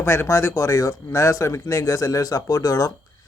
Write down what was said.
പരമാവധി കുറയും. എന്നാലും ശ്രമിക്കുന്ന ഗൈസ്, എല്ലാവരും സപ്പോർട്ട് വേണം.